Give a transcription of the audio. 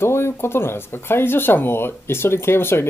どういうことなんですか？介助者も一緒に刑務所に入